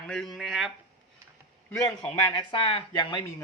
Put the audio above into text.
หนึ่งนะครับ เรื่องของแบรนด์แอคซ่ายังไม่มีเงิน